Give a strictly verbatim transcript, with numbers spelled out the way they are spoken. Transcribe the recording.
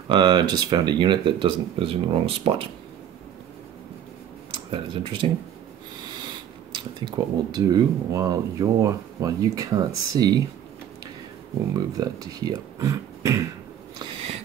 I uh, just found a unit that doesn't is in the wrong spot. That is interesting. I think what we'll do while you're while you can't see, we'll move that to here.